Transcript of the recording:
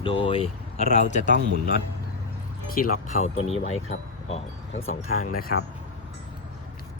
โดยเราจะต้องหมุนน็อต ที่ล็อกเพลาตัวนี้ไว้ครับ ออกทั้งสองข้างนะครับ